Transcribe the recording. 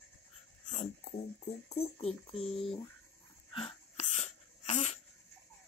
Goo goo goo goo goo.